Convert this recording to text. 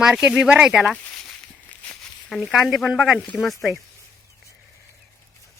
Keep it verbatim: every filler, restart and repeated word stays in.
Market बी बरं आहे त्याला. आणि कांदे पण बघा ना किती मस्त आहे.